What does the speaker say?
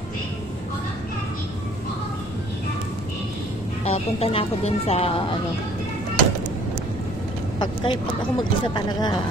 Punta na ako dun sa ano. Pag ako mag-isa talaga.